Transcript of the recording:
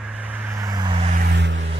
(no speech)